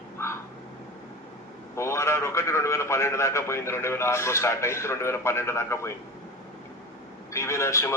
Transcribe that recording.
ORR ఒకటి 2012 దాకా పోయింది, 2006లో స్టార్ట్ అయింది, 2012 దాకా పోయింది. పివి నరసింహ.